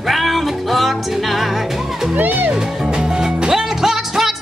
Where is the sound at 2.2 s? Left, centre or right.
Right.